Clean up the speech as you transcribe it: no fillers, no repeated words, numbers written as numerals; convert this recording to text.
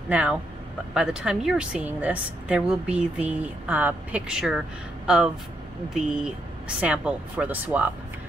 Now, by the time you're seeing this, there will be the picture of the sample for the swap.